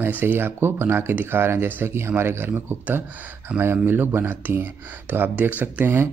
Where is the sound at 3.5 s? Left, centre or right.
Right.